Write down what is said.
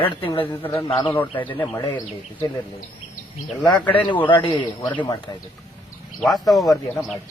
2 ತಿಂಗಳಿಂದ ನಾನು ನೋಡ್ತಾ ಇದ್ದೇನೆ, ಮಳೆ ಇರಲಿ, ಬಿಸಿಲಿರಲಿ, ಎಲ್ಲಾ ಕಡೆ ನೀವು ಓಡಾಡಿ ವರದಿ ಮಾಡ್ತಾ ಇದ್ದೀರಿ. ವಾಸ್ತವ ವರದಿಯನ್ನ ಮಾಡಿ.